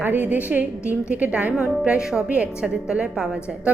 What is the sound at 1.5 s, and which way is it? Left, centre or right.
A woman's voice, centre.